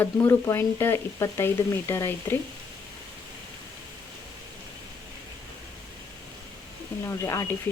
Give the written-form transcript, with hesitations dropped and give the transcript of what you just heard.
13.25 metre ಐತ್ರಿ. ಇಲ್ಲಿ ನೋಡ್ರಿ.